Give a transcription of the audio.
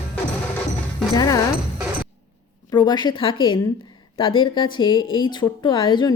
যারা প্রবাসে থাকেন তাদের কাছে এই ছোট্ট আয়োজন।